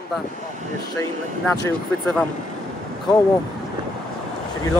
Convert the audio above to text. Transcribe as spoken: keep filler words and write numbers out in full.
O, jeszcze inaczej uchwycę Wam koło, czyli.